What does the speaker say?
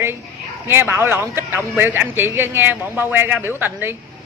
Đi nghe bạo loạn kích động biểu anh chị nghe bọn bao que ra biểu tình đi.